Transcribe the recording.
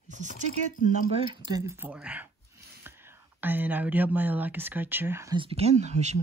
This is ticket number 24. And I already have my lucky scratcher. Let's begin. Wish me.